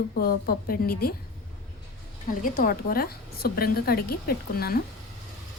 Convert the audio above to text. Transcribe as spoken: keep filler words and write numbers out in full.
పప్పు అండి ఇది. అలాగే తోటకూర శుభ్రంగా కడిగి పెట్టుకున్నాను.